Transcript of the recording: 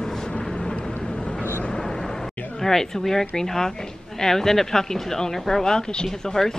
All right, so we are at Greenhawk. I was end up talking to the owner for a while because she has a horse.